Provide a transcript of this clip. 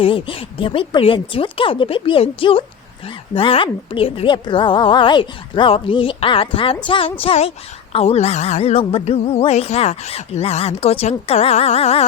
เดี๋ยวไปเปลี่ยนชุดค่ะเดี๋ยวไปเปลี่ยนชุด นั่นเปลี่ยนเรียบร้อย รอบนี้อาถามช้างชัยเอาหลานลงมาด้วยค่ะ หลานก็ช่างกล้า